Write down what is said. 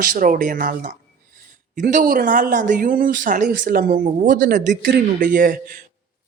ஆஷுராவுடைய நாள் தான். இந்த ஒரு நாளில் அந்த யூனுஸ் அலைஹிஸ்ஸலாம் அவங்க ஓதுன திக்ரினுடைய